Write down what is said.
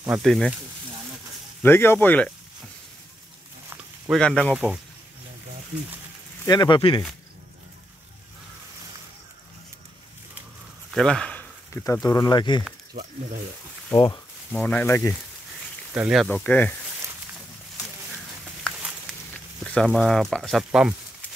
Mati nih. Lah iki apa iki, Lek? Kowe kandang apa? Babi. Ya nek babi nih. Oke lah, kita turun lagi. Coba ya. Oh, mau naik lagi. Kita lihat, oke. Bersama Pak Satpam.